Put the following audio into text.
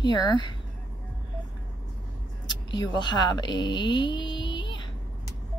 Here you will have a